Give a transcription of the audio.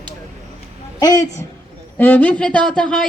Evet, müfredata.